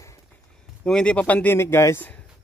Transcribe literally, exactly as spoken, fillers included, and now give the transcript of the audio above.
Nung hindi pa pandemic guys.